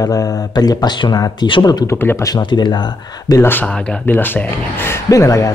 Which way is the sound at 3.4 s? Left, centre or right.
Left.